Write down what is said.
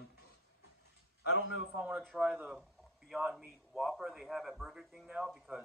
I don't know if I want to try the Beyond Meat Whopper they have at Burger King now because